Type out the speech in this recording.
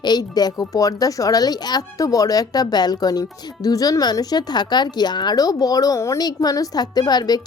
এই দেখো, পর্দা সরালেই এত বড় একটা ব্যালকনি, দুজন মানুষের থাকার কি আরও বড়, অনেক মানুষ থাকতে পারবে।